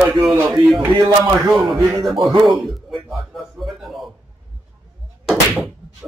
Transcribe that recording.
Majolo ao vivo. Vila Majolo, Avenida Majolo.